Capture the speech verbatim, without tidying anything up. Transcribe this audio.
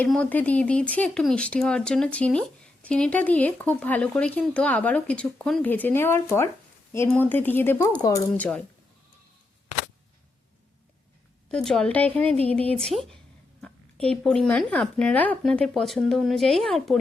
এর মধ্যে দিয়ে দিয়েছি একটু মিষ্টি হওয়ার জন্য চিনি। চিনিটা দিয়ে খুব ভালো করে কিন্তু আবারও কিছুক্ষণ ভেজে নেওয়ার পর এর মধ্যে দিয়ে দেব গরম জল। তো জলটা এখানে দিয়ে দিয়েছি এই পরিমাণ, আপনারা আপনাদের পছন্দ অনুযায়ী আর।